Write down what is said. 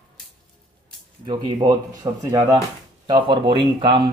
जो कि बहुत सबसे ज़्यादा टफ और बोरिंग काम।